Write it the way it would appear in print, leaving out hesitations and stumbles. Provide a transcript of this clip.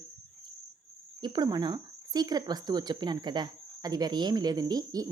ఇప్పుడు మన సీక్రెట్ వస్తువు చెప్పినాను కదా, అది వేరే ఏమీ లేదండి, ఈ.